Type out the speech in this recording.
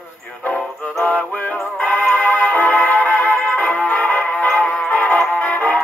You know that I will.